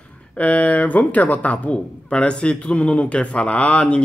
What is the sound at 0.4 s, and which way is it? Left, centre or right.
Speech, left.